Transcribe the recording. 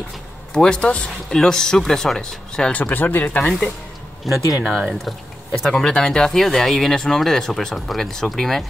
Puestos los supresores, o sea, el supresor directamente no tiene nada dentro. Está completamente vacío, de ahí viene su nombre de supresor, porque te suprime.